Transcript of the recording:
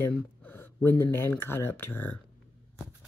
Them when the man caught up to her.